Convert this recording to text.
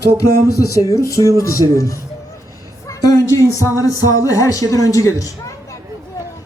Toprağımızı da seviyoruz, suyumuzu da seviyoruz. Önce insanların sağlığı her şeyden önce gelir.